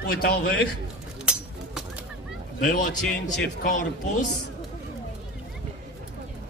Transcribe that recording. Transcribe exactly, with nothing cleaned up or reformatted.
Płytowych. Było cięcie w korpus.